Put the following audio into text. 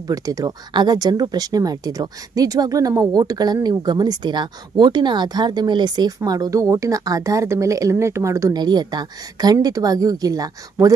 ಬಿಡ್ತಿದ್ರು. ಆಗ ಜನರು ಪ್ರಶ್ನೆ ಮಾಡ್ತಿದ್ರು, ನಿಜವಾಗ್ಲೂ ನಮ್ಮ ಓಟ್ಗಳನ್ನು ನೀವು ಗಮನಿಸ್ತೀರಾ? ಓಟಿನ ಆಧಾರದ ಮೇಲೆ ಸೇಫ್ ಮಾಡೋದು, ಓಟಿನ ಆಧಾರದ ಮೇಲೆ ಎಲಿಮಿನೇಟ್ ಮಾಡೋದು ನಡೆಯತ್ತಾ? ಖಂಡಿತವಾಗಿಯೂ ಇಲ್ಲ. ಮೊದಲ.